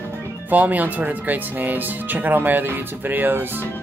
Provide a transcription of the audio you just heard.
Follow me on Twitter at The Great Sneeze. Check out all my other YouTube videos.